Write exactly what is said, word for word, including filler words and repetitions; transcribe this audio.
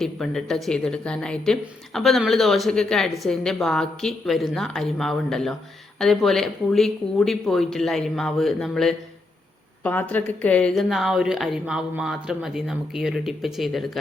ടിപ്പുണ്ട് കേട്ടോ ചെയ്തെടുക്കാനായിട്ട്. അപ്പോൾ നമ്മൾ ദോശക്കൊക്കെ അടിച്ചതിന്റെ ബാക്കി വരുന്ന അരിമാവുണ്ടല്ലോ, അതേപോലെ പുളി കൂടിപ്പോയിട്ടുള്ള അരിമാവ്, നമ്മൾ പാത്രമൊക്കെ കഴുകുന്ന ആ ഒരു അരിമാവ് മാത്രം മതി നമുക്ക് ഈ ഒരു ടിപ്പ് ചെയ്തെടുക്കാൻ.